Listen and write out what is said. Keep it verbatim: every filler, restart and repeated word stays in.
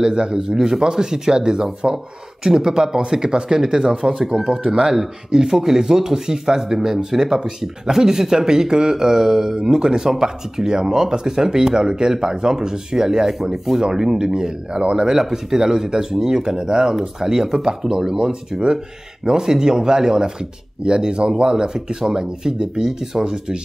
Les a résolus. Je pense que si tu as des enfants, tu ne peux pas penser que parce qu'un de tes enfants se comporte mal, il faut que les autres aussi fassent de même. Ce n'est pas possible. L'Afrique du Sud, c'est un pays que euh, nous connaissons particulièrement parce que c'est un pays vers lequel, par exemple, je suis allé avec mon épouse en lune de miel. Alors, on avait la possibilité d'aller aux États-Unis, au Canada, en Australie, un peu partout dans le monde, si tu veux. Mais on s'est dit, on va aller en Afrique. Il y a des endroits en Afrique qui sont magnifiques, des pays qui sont juste.